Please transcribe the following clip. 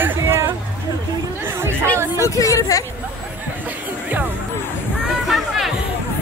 Thank you. Oh, can we get a pic? Go.